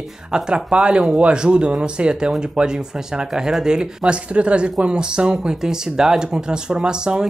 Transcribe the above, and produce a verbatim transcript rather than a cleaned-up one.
Atrapalham ou ajudam, eu não sei até onde pode influenciar na carreira dele, mas que tudo é trazido com emoção, com intensidade, com transformação.